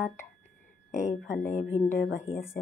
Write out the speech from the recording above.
এইফালে ভিনদেউ বাঢ়ি আছে।